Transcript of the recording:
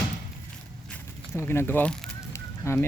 Ito ginagawa oh. Nami.